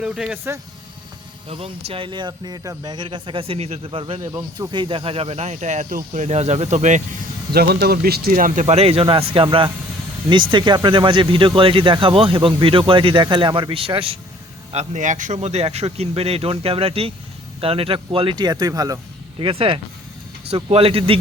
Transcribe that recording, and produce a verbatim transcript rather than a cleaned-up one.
উঠে গেছে এবং চাইলে আপনি এটা মেঘের কাছাকাছি নিয়ে যেতে পারবেন এবং চোখেই দেখা যাবে না, এটা এত উপরে নেওয়া যাবে। তবে যখন তখন বৃষ্টি নামতে পারে, এই জন্য আজকে আমরা নিচ থেকে আপনাদের মাঝে ভিডিও কোয়ালিটি দেখাবো এবং ভিডিও কোয়ালিটি দেখালে আমার বিশ্বাস আপনি একশোর মধ্যে একশো কিনবেন এই ড্রোন ক্যামেরাটি, কারণ এটা কোয়ালিটি এতই ভালো, ঠিক আছে? সো কোয়ালিটির দিক।